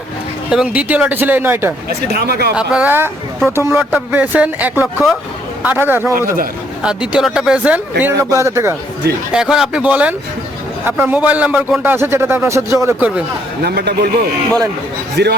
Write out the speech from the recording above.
এবং দ্বিতীয় লটে ছিল এই 9টা। আজকে ধামাকা অফার। আপনারা প্রথম লটটা পেয়েছেন 1,08,000 সম্ভবত, 8,000। আর দ্বিতীয় লটটা পেয়েছেন 99,000 টাকা। জি। এখন আপনি বলেন আপনার মোবাইল নাম্বার কোনটা আছে যেটাতে আপনার সাথে যোগাযোগ করবে? নাম্বারটা বলবো? বলেন। 0।